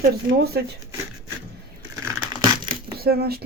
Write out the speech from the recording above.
Зносить все на.